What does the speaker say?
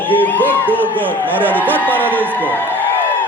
Give good, do good. మర్యాద good, మర్యాద is good.